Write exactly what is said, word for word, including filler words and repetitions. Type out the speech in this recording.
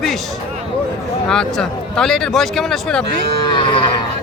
বিশ। আচ্ছা, তাহলে এটার বয়স কেমন আসবে আপনি?